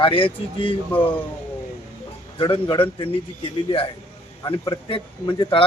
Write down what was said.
कार्याची जी जडणघडण त्यांनी जी केलेली आहे आणि प्रत्येक म्हणजे तळा.